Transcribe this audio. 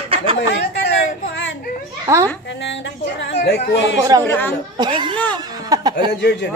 Lamay. Kanang kuan. Ha? Kanang dako ra ang Like kuwang Dako ra ang egg no. Ano Georgia?